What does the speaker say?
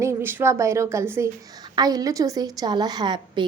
విశ్వ భైరవ్ కలిసి ఆ ఇల్లు చూసి చాలా హ్యాపీ.